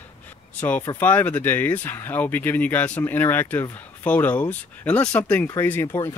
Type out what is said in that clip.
So for 5 of the days, I will be giving you guys some interactive photos, unless something crazy important